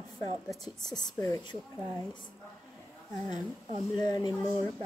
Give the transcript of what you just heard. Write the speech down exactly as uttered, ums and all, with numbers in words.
I felt that it's a spiritual place. Um, I'm learning more about.